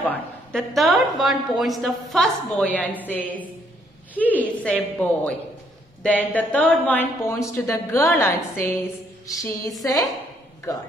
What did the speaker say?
One. The third one points the first boy and says, he is a boy. Then the third one points to the girl and says, she is a girl.